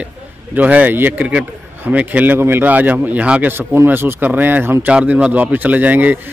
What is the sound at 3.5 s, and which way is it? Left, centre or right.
Speech, right.